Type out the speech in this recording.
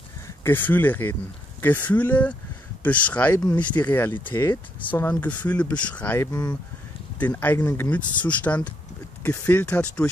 Gefühle reden. Gefühle beschreiben nicht die Realität, sondern Gefühle beschreiben den eigenen Gemütszustand, gefiltert durch